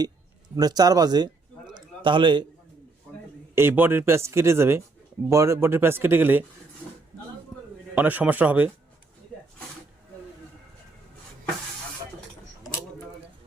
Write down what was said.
আপনার 4 বাজে, তাহলে এই বডির প্যাচ কেটে যাবে। বডির প্যাচ কেটে গেলে অনেক সমস্যা হবে।